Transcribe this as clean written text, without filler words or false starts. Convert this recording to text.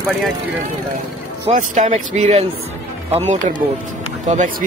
बढ़िया एक्सपीरियंस होता है। First time experience of motor boat. तो अब।